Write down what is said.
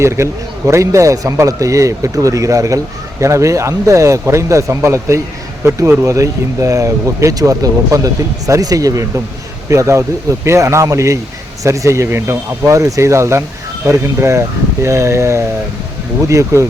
ஊழியர்கள் குறைந்த சம்பளத்தையே பெற்று வருகிறார்கள். எனவே அந்த குறைந்த சம்பளத்தை பெற்று வருவதை இந்த பேச்சுவார்த்தை ஒப்பந்தத்தில் சரி செய்ய வேண்டும். அதாவது பே அனாமலியை சரி செய்ய வேண்டும். அவ்வாறு செய்தால்தான் வருகின்ற ஊதிய.